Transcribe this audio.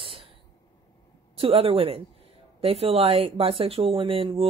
to other women. They feel like bisexual women will